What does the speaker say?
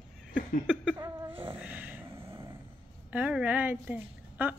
All right then. Oh.